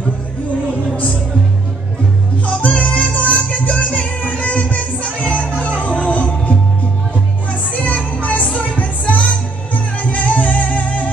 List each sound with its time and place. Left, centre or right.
2.4 s music: left
7.7 s music: left